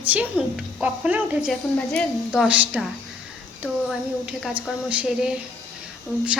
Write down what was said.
কখনো উঠেছি, এখন বাজে 10টা। তো আমি উঠে কাজকর্ম সেরে।